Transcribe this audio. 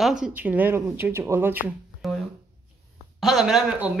Chilero, muchacho, olocho. A la mera.